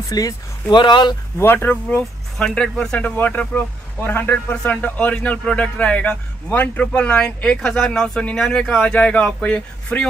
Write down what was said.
Fleece overall waterproof, 100% waterproof और 100% original product रहेगा। 1999, 1999 का आ जाएगा आपको ये फ्री।